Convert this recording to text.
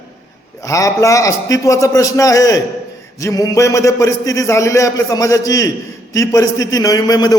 हा आपला अस्तित्वाचा प्रश्न आहे. जी मुंबईमध्ये परिस्थिती झालेली आहे आपल्या समाजाची, ती परिस्थिती नवी मुंबईमध्ये.